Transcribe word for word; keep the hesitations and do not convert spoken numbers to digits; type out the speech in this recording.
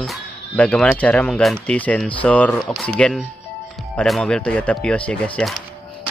Bagaimana cara mengganti sensor oksigen pada mobil Toyota Vios ya guys ya.